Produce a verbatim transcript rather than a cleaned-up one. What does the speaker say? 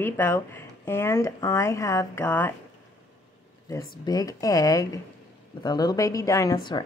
Depot, and I have got this big egg with a little baby dinosaur.